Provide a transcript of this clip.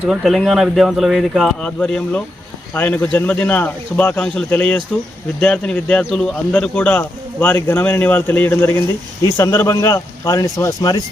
తెలంగాణ విద్యావంతుల వేదిక ఆధ్వర్యంలో ఆయనకు జన్మదిన శుభాకాంక్షలు తెలియజేస్తూ విద్యార్థిని విద్యార్థులు అందరూ కూడా వారికి ఘనమైన నివాళులు తెలియజేయడం జరిగింది. ఈ సందర్భంగా వారిని.